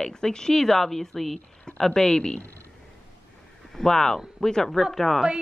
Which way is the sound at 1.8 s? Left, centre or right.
Centre.